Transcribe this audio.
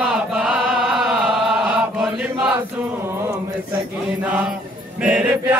बाबा बोली मासूम सकीना मेरे प्यार।